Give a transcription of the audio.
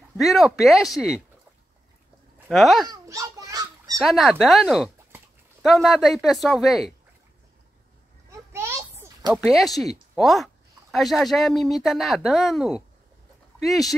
Virou peixe? Hã? Tá nadando? Então nada aí, pessoal, vê. É o peixe. É o peixe? Ó, a Jajá e a Mimi tá nadando. Vixe.